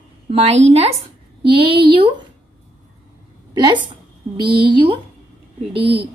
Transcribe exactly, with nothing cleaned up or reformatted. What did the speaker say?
Minus A U plus B U D.